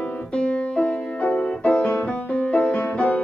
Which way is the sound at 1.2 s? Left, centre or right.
Left.